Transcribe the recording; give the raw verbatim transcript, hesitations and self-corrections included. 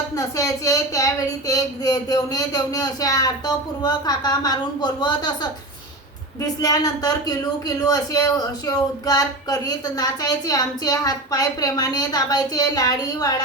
नसायचे. त्यावेळी ते देवणे देवणे अशा आर्तपूर्वक हाका मारून बोलवत असत. दिसल्यानंतर किलू किलू असे असे उद्गार करीत नाचायचे. आमचे हातपाय प्रेमाने दाबायचे. लाडी.